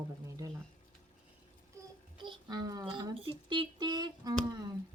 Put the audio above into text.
แบบนี้ด้วยล่ะ เอาติ๊กติ๊กติ๊ก